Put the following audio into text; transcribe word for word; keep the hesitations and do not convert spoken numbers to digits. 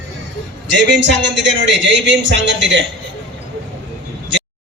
ಜೈ Bhim song ಅಂತಿದೆ ನೋಡಿ, ಜೈ Bhim song ಅಂತಿದೆ.